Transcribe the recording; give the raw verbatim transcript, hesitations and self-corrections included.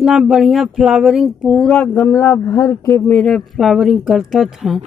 इतना बढ़िया फ्लावरिंग पूरा गमला भर के मेरा फ्लावरिंग करता था।